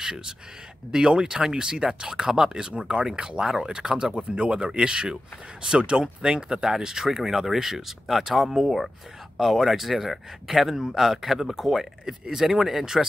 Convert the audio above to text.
Issues. The only time you see that come up is regarding collateral. It comes up with no other issue. So don't think that that is triggering other issues. Tom Moore. Oh, what I just answered. Kevin McCoy. Is anyone interested?